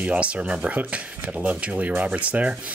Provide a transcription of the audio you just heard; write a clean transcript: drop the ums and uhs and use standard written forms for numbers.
You also remember Hook. Gotta love Julia Roberts there.